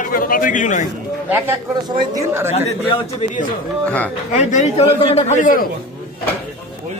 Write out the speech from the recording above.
তাদের কিছু নাই। এক এক করে সবাই দিন আর এক এক করে। হ্যাঁ, এই বেরিয়ে চলো, দোকানটা খালি করো।